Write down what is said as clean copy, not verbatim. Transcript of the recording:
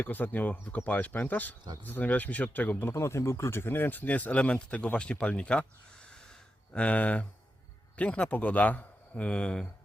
Jak ostatnio wykopałeś, pamiętasz? Tak. Zastanawialiśmy się od czego, bo na pewno to nie był kluczyk. Ja nie wiem, czy to nie jest element tego właśnie palnika. Piękna pogoda.